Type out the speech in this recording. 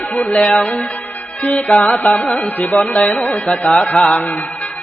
พูดแล้ว ที่กาตามงานสิบอนใดน้องกะตาข้าง